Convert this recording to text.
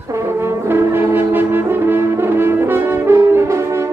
(no speech)